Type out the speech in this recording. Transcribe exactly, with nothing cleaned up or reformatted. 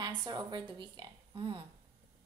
Cancer over the weekend. Mm.